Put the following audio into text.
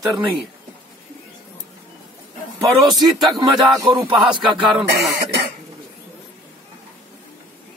नहीं है। पड़ोसी तक मजाक और उपहास का कारण बनाते हैं।